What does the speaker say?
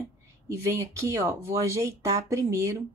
E venho aqui, ó, vou ajeitar primeiro.